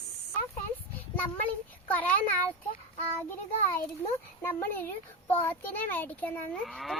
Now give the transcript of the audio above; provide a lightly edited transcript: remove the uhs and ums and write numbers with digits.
Friends, നമ്മൾ കുറേ നാളത്തെ ആഗ്രഹമായിരുന്നു നമ്മളൊരു പോത്തിനെ മേടിക്കണമെന്ന്.